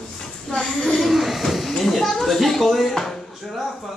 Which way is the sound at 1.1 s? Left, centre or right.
Centre.